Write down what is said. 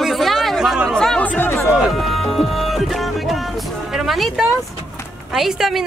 Ya, hermano, vamos, hermano. Hermanitos, ahí está mi